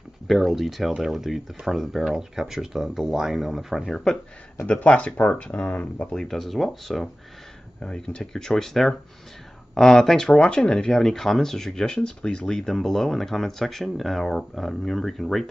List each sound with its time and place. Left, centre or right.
0.3 s speech: centre
3.9 s speech: centre
4.6 s speech: left
6.1 s speech: centre
7.8 s speech: centre